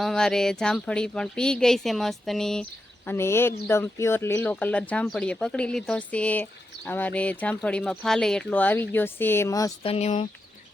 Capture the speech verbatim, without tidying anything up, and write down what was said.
અમારે જામફળી પણ પી ગઈ છે મસ્તની અને એકદમ પ્યોર લીલો કલર જામફળીએ પકડી લીધો છે. અમારે જામફળીમાં ફાલે એટલો આવી ગયો છે મસ્તનું.